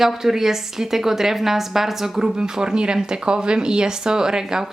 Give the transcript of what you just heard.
Regał, który jest z litego drewna z bardzo grubym fornirem tekowym i jest to regał,